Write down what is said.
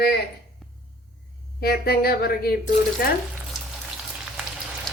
ഏത്തങ്ക പിറക്കി ഇട്ട് കൊടുക്കാം.